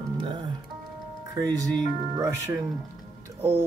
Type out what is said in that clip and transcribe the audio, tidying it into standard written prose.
From the crazy Russian old.